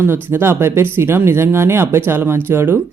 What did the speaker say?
వచ్చింది కదా, అబ్బాయి పేరు శ్రీరామ్. నిజంగానే అబ్బాయి చాలా మంచివాడు.